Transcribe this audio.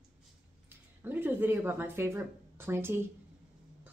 I'm going to do a video about my favorite planty.